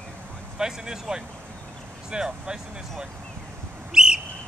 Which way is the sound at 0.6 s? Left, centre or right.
Centre.